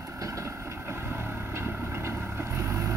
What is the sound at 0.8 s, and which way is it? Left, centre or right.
Vehicle, right.